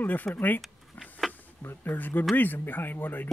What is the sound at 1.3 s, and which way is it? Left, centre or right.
Speech, left.